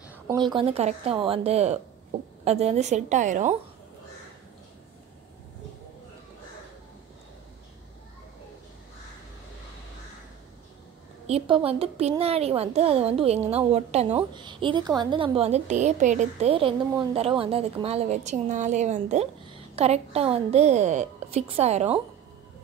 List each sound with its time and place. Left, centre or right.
0.3 s a woman's voice: centre
11.2 s a woman's voice: right